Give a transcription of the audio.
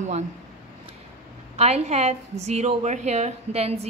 1. I'll have 0 over here, then 0.